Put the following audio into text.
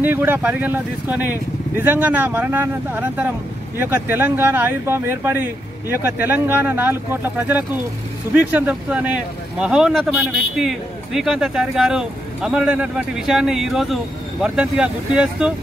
కూడా పరిగణలో తీసుకొని నిజంగా నా మరణానంతరం ఈ యొక్క తెలంగాణ ఆవిర్భావం ఏర్పడి ఈ యొక్క తెలంగాణ 4 కోట్ల ప్రజలకు సుభిక్షం దొరుకుతుందనే మహోన్నతమైన వ్యక్తి శ్రీకాంతాచారి గారు అమరుడైనటువంటి విషయాన్ని ఈరోజు వర్ధంతిగా గుర్తు చేస్తూ.